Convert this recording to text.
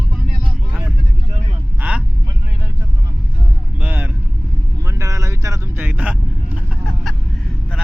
हा. मंडळीला विचारतो ना. बर, मंडळाला विचारा तुमच्या एकदा. तर.